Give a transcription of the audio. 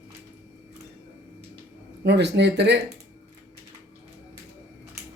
ನೋಡಿ ಸ್ನೇಹಿತರೆ.